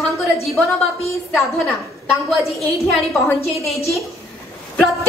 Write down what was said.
ଯାହାଙ୍କର ଜୀବନବ୍ୟାପୀ ସାଧନା ତାଙ୍କୁ ଆଜି ଏଇଠି ଆଣି ପହଞ୍ଚେଇ ଦେଇଛି।